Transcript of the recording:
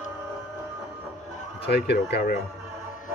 Take it or carry on.